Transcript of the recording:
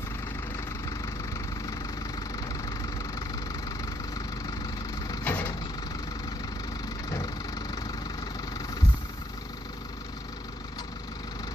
(no speech)